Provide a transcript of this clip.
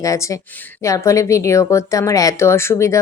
গেছে, যার ফলে ভিডিও করতে আমার এত অসুবিধা।